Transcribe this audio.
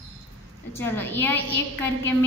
तो चलो ये एक करके मैं।